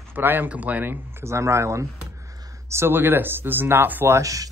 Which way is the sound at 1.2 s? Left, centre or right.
Right.